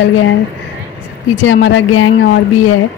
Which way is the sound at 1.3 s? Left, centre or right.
Left.